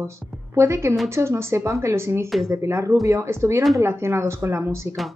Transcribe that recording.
Puede que muchos no sepan que los inicios de Pilar Rubio estuvieron relacionados con la música.